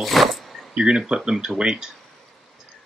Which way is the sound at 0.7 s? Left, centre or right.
Centre.